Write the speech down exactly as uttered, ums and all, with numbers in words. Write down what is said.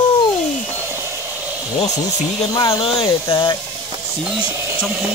โอ้สูสีกันมากเลย แต่สีชมพู